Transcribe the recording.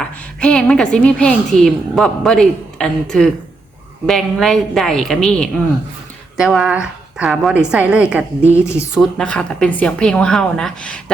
เพลงมันก็สิมีเพลงที่บ่ได้อันถูก แบ่งรายได้ก็มี แต่ว่าถ้าบ่ได้ใส่เลยก็ดีที่สุดนะคะถ้าเป็นเสียงเพลงของเฮานะ